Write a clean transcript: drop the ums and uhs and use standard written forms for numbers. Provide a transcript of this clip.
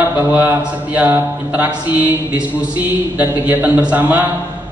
Bahwa setiap interaksi, diskusi, dan kegiatan bersama.